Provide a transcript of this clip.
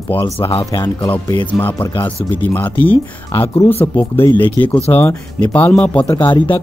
पल Shah fan club पेजमा प्रकाश सुवेदीमाथि आक्रोश पोख्दै लेखिएको छ, नेपालमा पत्रकारिता।